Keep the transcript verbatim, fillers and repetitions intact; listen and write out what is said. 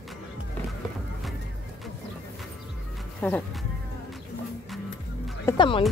Esta monita.